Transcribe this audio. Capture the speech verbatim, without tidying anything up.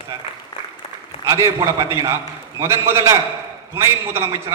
Sir. அதே போல பார்த்தீங்கன்னா முதன் முதல்ல துணை முதலமைச்சர்.